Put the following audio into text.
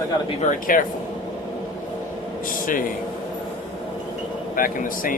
I gotta be very careful. Let's see. Back in the same